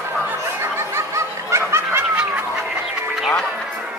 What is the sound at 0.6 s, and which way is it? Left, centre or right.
Snicker, right.